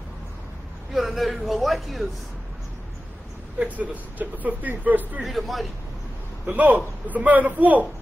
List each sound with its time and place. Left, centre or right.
0.9 s speech: centre
3.5 s speech: right
5.2 s speech: centre
6.5 s speech: right